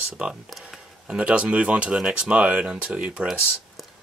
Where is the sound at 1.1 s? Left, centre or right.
Right.